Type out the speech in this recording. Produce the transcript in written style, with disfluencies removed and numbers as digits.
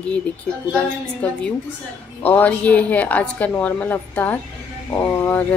ये देखिए पूरा इसका व्यू। और ये है आज का नॉर्मल अफ्तार। और।